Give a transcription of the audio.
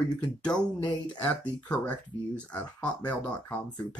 You can donate at thecorrectviews@hotmail.com through